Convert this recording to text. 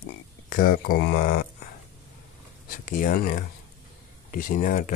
3, sekian ya. Di sini ada.